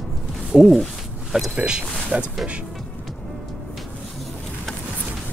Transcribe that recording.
Ooh, that's a fish. That's a fish.